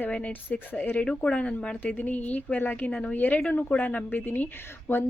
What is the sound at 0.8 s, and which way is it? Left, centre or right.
Speech, left.